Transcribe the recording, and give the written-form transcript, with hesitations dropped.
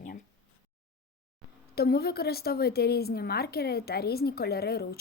Тому використовуйте різні маркери та різні кольори ручок.